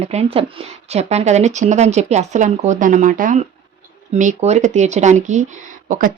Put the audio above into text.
Friends, చెప్పాను కదండి, చిన్నదని చెప్పి అస్సలు అనుకోవద్దు అనమాట. మీ కోరిక తీర్చడానికి ఒక